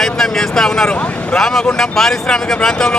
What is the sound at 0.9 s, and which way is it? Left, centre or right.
Speech, left.